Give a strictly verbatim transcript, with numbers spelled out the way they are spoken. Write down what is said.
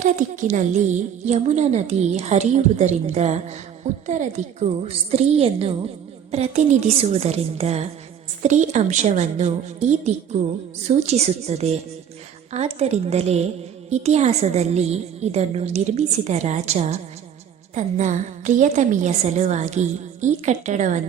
ಉತ್ತರ ದಿಕ್ಕಿನಲ್ಲಿ ಯಮುನಾ ನದಿ ಹರಿಯುವುದರಿಂದ ಉತ್ತರ ದಿಕ್ಕು ಸ್ತ್ರೀಯನ್ನು ಪ್ರತಿನಿಧಿಸುವುದರಿಂದ ಸ್ತ್ರೀ ಅಂಶವನ್ನು ಈ ದಿಕ್ಕು ಸೂಚಿಸುತ್ತದೆ. ಆದ್ದರಿಂದಲೇ ಇತಿಹಾಸದಲ್ಲಿ ಇದನ್ನು ನಿರ್ಮಿಸಿದ ರಾಜ ತನ್ನ ಪ್ರಿಯತಮೆಯ ಸಲುವಾಗಿ ಈ ಕಟ್ಟಡವನ್ನು.